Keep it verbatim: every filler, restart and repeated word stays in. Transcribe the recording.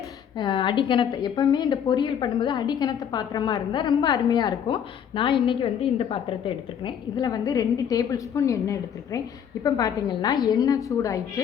அடிக்கணத்தை எப்போவுமே இந்த பொரியல் பண்ணும்போது அடிக்கணத்தை பாத்திரமாக இருந்தால் ரொம்ப அருமையாக இருக்கும். நான் இன்றைக்கி வந்து இந்த பாத்திரத்தை எடுத்துருக்கிறேன். இதில் வந்து ரெண்டு டேபிள் ஸ்பூன் எண்ணெய் எடுத்துருக்கிறேன். இப்போ பார்த்திங்கன்னா எண்ணெய் சூடாயிடுச்சு.